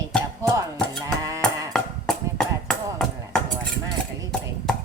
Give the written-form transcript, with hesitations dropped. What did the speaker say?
ตาพ่องนั่นล่ะ แม่ป้าท่องนั่นล่ะสอนมากก็เลยไป